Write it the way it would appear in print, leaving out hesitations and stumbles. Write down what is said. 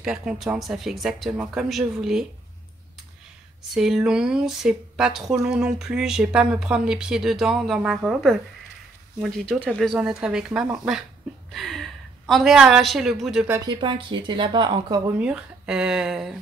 Super contente, ça fait exactement comme je voulais. C'est long, c'est pas trop long non plus, je vais pas me prendre les pieds dedans dans ma robe. Mon Dido, t'as besoin d'être avec maman. André a arraché le bout de papier peint qui était là-bas encore au mur.